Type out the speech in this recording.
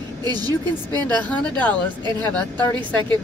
Is you can spend $100 and have a 30-second